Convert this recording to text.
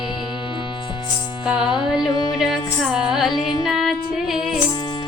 কালো রাখাল নাচে।